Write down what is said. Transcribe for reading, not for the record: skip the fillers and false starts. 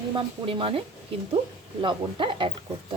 Minimum পরিমাণে কিন্তু লবণটা অ্যাড করতে।